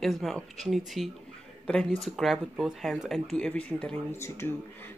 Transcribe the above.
Is my opportunity that I need to grab with both hands and do everything that I need to do.